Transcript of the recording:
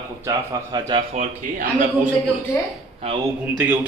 চা ফা চা খাওয়ার খেয়ে আমরা বসে পড়েছি। হ্যাঁ, ও ঘুম থেকে উঠে।